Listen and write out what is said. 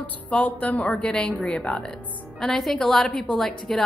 Fault them or get angry about it. And I think a lot of people like to get